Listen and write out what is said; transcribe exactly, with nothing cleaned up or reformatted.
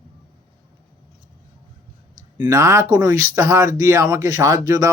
না কোনো ইস্তাহার দিয়ে আমাকে সাহায্য দাও।